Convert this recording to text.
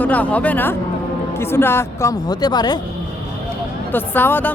ওটা হবে না, কিছুটা কম হতে পারে। তো চাওয়া দাম।